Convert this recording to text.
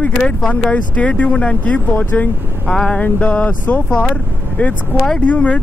Great fun, guys. Stay tuned and keep watching. And so far it's quite humid.